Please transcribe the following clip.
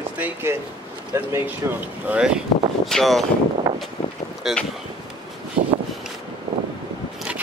Mistaken, let's make sure. All right. So it's.